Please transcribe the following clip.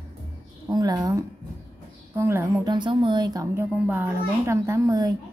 Con lợn 160 cộng cho con bò là 480.